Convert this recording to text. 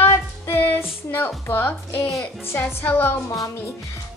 Got this notebook. It says, "Hello, Mommy."